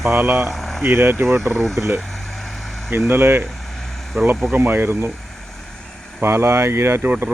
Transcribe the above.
പാലാ ഈരാറ്റുപേട്ട റൂട്ടിൽ ഇന്നലെ വെള്ളപ്പൊക്കമായിരുന്നു. പാലാ ഈരാറ്റുപേട്ട.